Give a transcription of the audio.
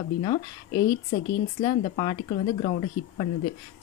அப்படின்னா 8 செகண்ட்ஸில் அந்த பார்ட்டிக்கல் வந்து கிரவுண்டை ஹிட் பண்ணுது.